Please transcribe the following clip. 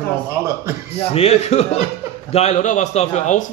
Auf alle. Ja. Sehr gut. Geil, oder? Was da für Auswahl.